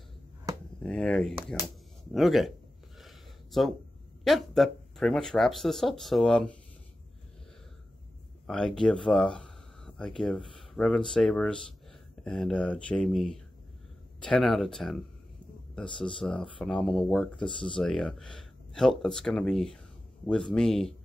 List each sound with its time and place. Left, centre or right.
0.8 s speech: centre
3.0 s a sound: centre
4.2 s speech: centre
8.5 s speech: centre